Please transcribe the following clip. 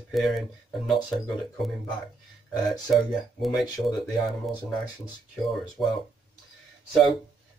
Disappearing and not so good at coming back. So yeah, we'll make sure that the animals are nice and secure as well. So.